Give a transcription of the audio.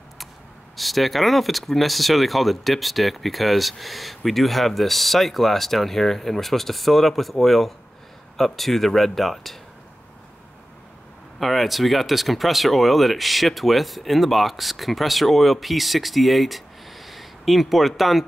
Stick. I don't know if it's necessarily called a dipstick because we do have this sight glass down here and we're supposed to fill it up with oil up to the red dot. All right, so we got this compressor oil that it shipped with in the box. Compressor oil P68 Importante.